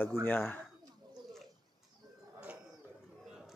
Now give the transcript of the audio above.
Lagunya.